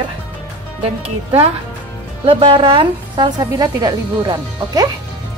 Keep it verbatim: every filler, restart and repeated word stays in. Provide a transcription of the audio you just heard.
Dan kita Lebaran Salsabila tidak liburan, oke?